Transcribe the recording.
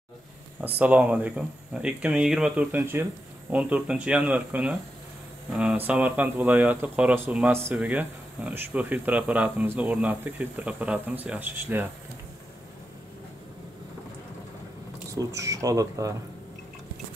Assalomu alaykum. 2024-yil 14 yanvar kuni Samarqand viloyati Qorasuv massiviga ushbu filtr apparatimizni o'rnatdik. Filtr apparatimiz yaxshi ishlayapti. Suv tushish holatlari.